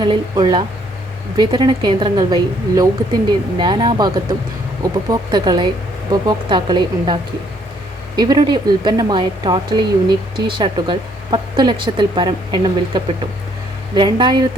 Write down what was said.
ഉള്ള വിതരണ കേന്ദ്രങ്ങൾ വഴി ലോകത്തിന്റെ നാനാഭാഗത്തും ഉപഭോക്താക്കളെ ഉണ്ടാക്കി. ഇവരുടെ ഉൽപ്പന്നമായ ടോട്ടലി യൂണീക്ക് ടീ-ഷർട്ടുകൾ 10 ലക്ഷത്തിൽ പരം എണ്ണം വിൽക്കപ്പെട്ടു. 2000.